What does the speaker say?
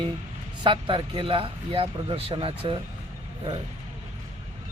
7 तारखेला या प्रदर्शनाचं.